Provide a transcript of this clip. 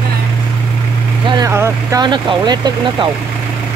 Cái này, cho nó cậu lên tức nó cậu.